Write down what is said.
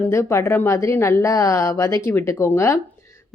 வந்து படுற மாதிரி நல்லா வதக்கி விட்டுக்கோங்க.